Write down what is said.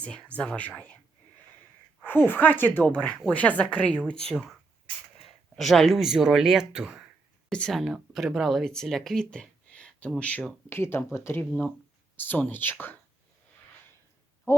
Заважає. Фу, в хаті добре. Ой, зараз закрию цю жалюзю, ролету. Спеціально прибрала від селя квіти, тому що квітам потрібно сонечко.